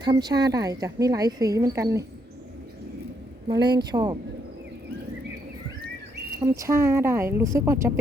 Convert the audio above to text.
ทำชาได้จ้ะมีหลายสีเหมือนกันนี่ แมลงชอบ ทำชาได้รู้สึกว่าจะ